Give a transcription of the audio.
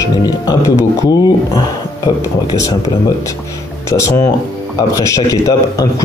J'en ai mis un peu beaucoup. Hop, on va casser un peu la motte. De toute façon, après chaque étape, un coup